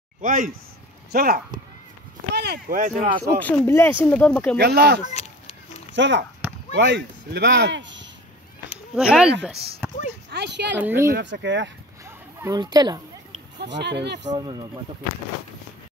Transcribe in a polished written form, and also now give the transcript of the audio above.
كويس، بسرعة. ولد. كويس يا عصام. اقسم بالله يا سنة ضربك يا يلا بسرعة. كويس، اللي بعد. روح البس. عاش يلا. خليه. نفسك يا يحيى. ما قلت لها. خافش على نفسك. ما تخلص.